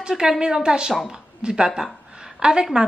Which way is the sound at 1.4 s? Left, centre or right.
Centre.